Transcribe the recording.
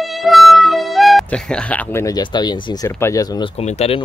Bueno, ya está bien, sin ser payaso. En los comentarios no.